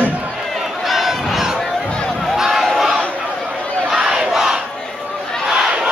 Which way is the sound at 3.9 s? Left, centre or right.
Centre.